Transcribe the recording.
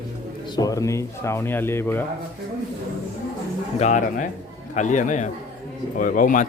सुवर्णी श्रावणी आली आहे बघा. गार आहे ना, खाली आहे ना या. होय भाऊ.